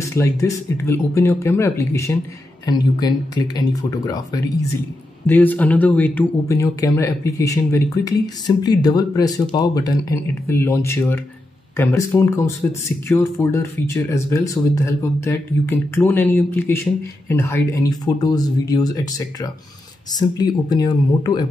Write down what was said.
Just like this, it will open your camera application and you can click any photograph very easily. There is another way to open your camera application very quickly. Simply double press your power button and it will launch your camera. This phone comes with secure folder feature as well, so with the help of that you can clone any application and hide any photos, videos, etc. Simply open your Moto.